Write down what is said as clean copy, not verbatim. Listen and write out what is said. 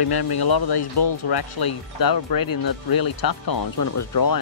Remembering a lot of these bulls were actually, they were bred in the really tough times when it was dry.